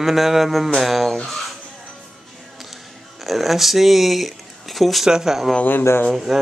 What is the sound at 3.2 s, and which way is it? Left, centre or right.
Speech, centre.